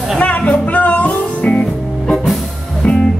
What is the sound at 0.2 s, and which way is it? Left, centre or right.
Music, left.